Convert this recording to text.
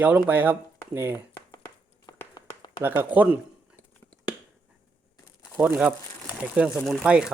ยวลงไปครับ นี่ แล้วก็คน คนครับให้เครื่องสมุนไพร